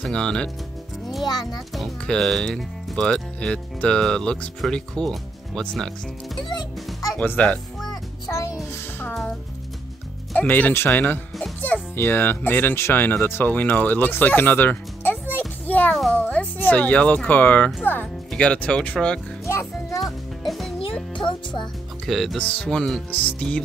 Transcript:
On it. Yeah, nothing. Okay, but it looks pretty cool. What's next? It's like a What's that? Chinese car. Made in China? It's just... Yeah, made in China. That's all we know. It looks like another... It's like yellow. It's a yellow car. Look. You got a tow truck? Yes, no, it's a new tow truck. Okay, this one, Steve.